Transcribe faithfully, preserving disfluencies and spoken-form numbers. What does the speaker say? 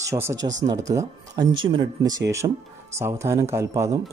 ശ്വാസോച്ഛ്വാസം നടത്തുക. അഞ്ച് മിനിറ്റിന് ശേഷം സാവധാനം കാൽപാദം.